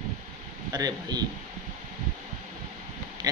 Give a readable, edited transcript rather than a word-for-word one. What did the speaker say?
अरे भाई।